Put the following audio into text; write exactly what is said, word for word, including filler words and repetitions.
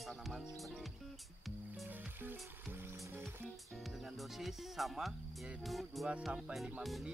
Tanaman seperti ini. Dengan dosis sama, yaitu dua sampai lima mili.